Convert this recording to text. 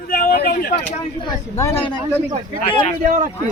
नाही नाही नाही, कमी कमी द्यावं लागते.